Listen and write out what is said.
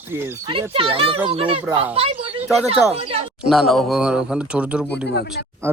ঠিক আছে, আমরা সব নোবরা। চ চ চ। না না, ওখানে ছোট ছোট পুঁটি মাছ। আর।